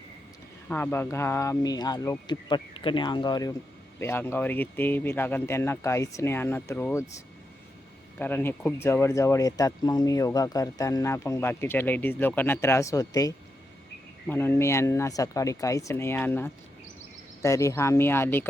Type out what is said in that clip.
हा बघा, मी आलो की पटकन अंगावर येऊन अंगावर येते बी लागन. त्यांना काहीच नाही आणत रोज, कारण हे खूप जवळजवळ येतात. मग मी योगा करताना पण बाकीच्या लेडीज लोकांना त्रास होते, म्हणून मी यांना सकाळी काहीच नाही आणत. तरी हा मी आली.